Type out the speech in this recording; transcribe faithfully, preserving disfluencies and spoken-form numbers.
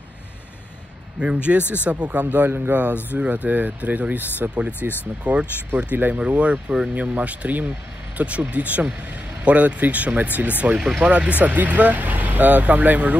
Mirëmëngjesi, sapo kam dalë nga zyrat e drejtorisë së policisë në Korçë për t'i lajmëruar për një mashtrim të çuditshëm, por edhe të frikshëm e cilësoj. Përpara disa ditëve kam lajmëruar.